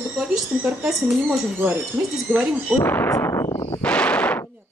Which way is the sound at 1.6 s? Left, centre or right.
Right.